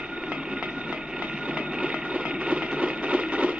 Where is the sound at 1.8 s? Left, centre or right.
Right.